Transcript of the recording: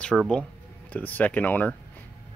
Transferable to the second owner.